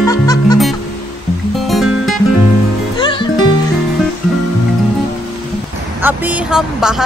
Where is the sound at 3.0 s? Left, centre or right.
Centre.